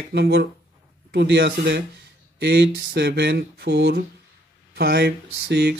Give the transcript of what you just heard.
1 নম্বৰটো দিয়া আছিলে 8 7 4 5 6।